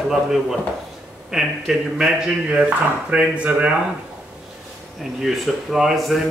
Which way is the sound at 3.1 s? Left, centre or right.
Centre.